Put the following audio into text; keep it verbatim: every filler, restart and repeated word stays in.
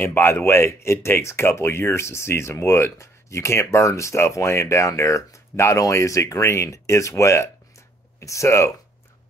And by the way, it takes a couple of years to season wood. You can't burn the stuff laying down there. Not only is it green, it's wet. So,